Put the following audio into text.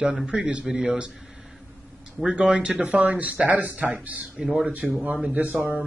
Done in previous videos. We're going to define status types in order to arm and disarm.